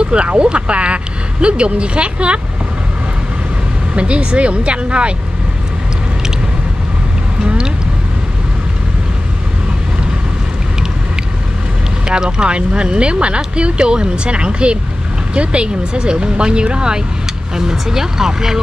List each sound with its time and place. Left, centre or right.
0.0 s speech: right
3.9 s speech: right
7.4 s a sound: right
12.1 s speech: right
17.6 s speech: centre